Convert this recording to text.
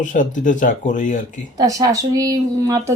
আর দুটো চাকর এই আর কি। তার শাশুড়ি মা তো।